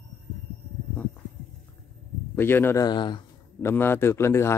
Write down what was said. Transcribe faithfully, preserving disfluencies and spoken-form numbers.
Bây giờ nó đã đâm tược lần thứ hai.